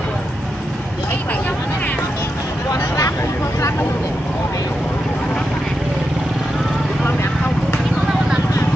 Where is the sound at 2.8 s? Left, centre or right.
Left.